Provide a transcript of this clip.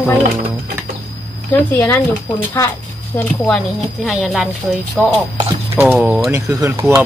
ยังสิอันนั้นอยู่ ພຸ້ນພະເຮືອນຄົວນີ້ ຍັງຊິໃຫ້ຫຼານເຂີຍກໍ່ອອກ. โอ้ อันนี้คือเฮือนครัว